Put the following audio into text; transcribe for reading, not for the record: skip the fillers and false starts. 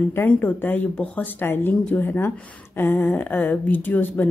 Content होता है, ये बहुत स्टाइलिंग जो है ना वीडियोस बना।